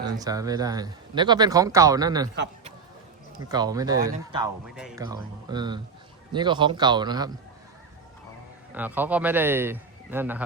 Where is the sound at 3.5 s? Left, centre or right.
Centre.